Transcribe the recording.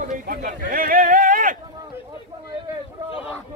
Bak arkaya. Hey, hey, hey! Atlama, evet, bravo.